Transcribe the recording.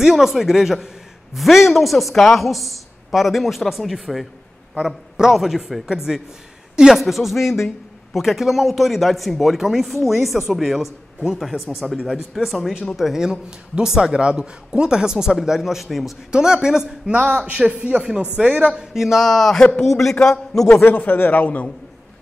Na sua igreja, vendam seus carros para demonstração de fé, para prova de fé. Quer dizer, e as pessoas vendem, porque aquilo é uma autoridade simbólica, é uma influência sobre elas. Quanta responsabilidade, especialmente no terreno do sagrado, quanta responsabilidade nós temos. Então não é apenas na chefia financeira e na república, no governo federal, não.